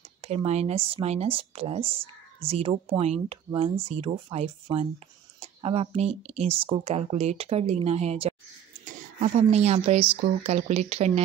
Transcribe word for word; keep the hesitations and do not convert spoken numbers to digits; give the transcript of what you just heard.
फिर minus minus plus zero point one zero five one। अब आपने इसको कैलकुलेट कर लेना है। जब अब हमने यहाँ पर इसको कैलकुलेट करना है।